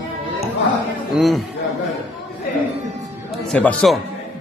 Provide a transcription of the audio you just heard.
Se pasó.